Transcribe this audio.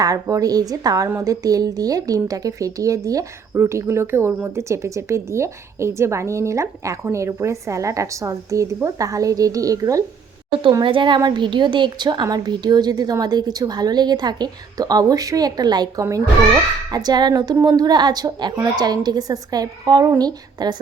তারপরে এই যে তাওয়ার মধ্যে তেল দিয়ে ডিমটাকে ফেটিয়ে দিয়ে রুটিগুলোকে ওর মধ্যে চেপে চেপে দিয়ে এই যে বানিয়ে নিলাম। এখন এর উপরে স্যালাড আর সস দিয়ে দিব, তাহলে ready egg roll. তো তোমরা যারা আমার ভিডিও দেখছো, আমার ভিডিও যদি তোমাদের কিছু ভালো লেগে থাকে তো অবশ্যই একটা লাইক কমেন্ট করো। আর যারা নতুন বন্ধুরা আছো, এখনও চ্যানেলটিকে সাবস্ক্রাইব করোনি, তারা।